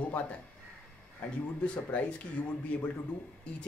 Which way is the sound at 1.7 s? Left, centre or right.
Left.